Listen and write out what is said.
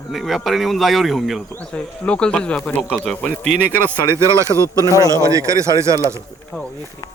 नाही, व्यापाऱ्याने येऊन जागेवर घेऊन गेला तो. अच्छा, लोकलचेच व्यापारी. लोकलचा, म्हणजे 3 एकरात 13.5 लाखाचं उत्पन्न मिळणं म्हणजे एकरी 4.5 लाख रुपये. हो, एकरी.